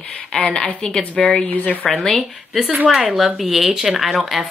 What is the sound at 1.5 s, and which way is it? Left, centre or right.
Speech, left.